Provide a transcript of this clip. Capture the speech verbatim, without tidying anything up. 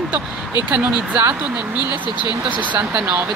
E canonizzato nel milleseicentosessantanove.